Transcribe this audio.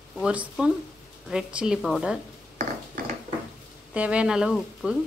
1 spoon red chilli powder, தேவையான அளவு உப்பு.